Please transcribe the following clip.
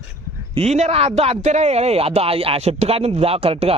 ఈయనరా అద్దో అంతేరా. అరే అద్దో ఆ చెట్టు కాడి నుంచి దా కరెక్ట్గా.